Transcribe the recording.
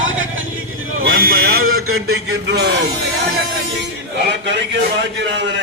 வன்மையாக கண்டிக்கின்றோம். வழக்கறிஞர் வாஞ்சிநாதனை.